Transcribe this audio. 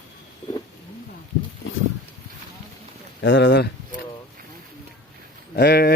Ejar, ejar.